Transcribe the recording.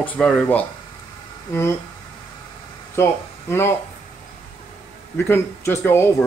Works very well. So now we can just go over.